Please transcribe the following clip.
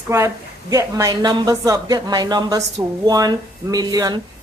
Subscribe, get my numbers up, get my numbers to 1 million.